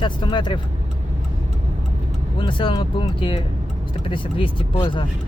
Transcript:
100 метрів у населеному пункті 150-200 поза.